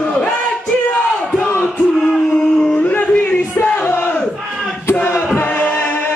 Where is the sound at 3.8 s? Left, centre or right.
Left.